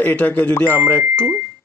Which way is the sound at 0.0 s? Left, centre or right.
Centre.